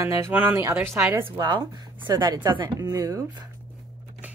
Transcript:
And there's one on the other side as well so that it doesn't move.